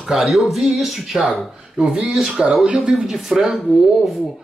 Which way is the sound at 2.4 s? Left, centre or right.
Centre.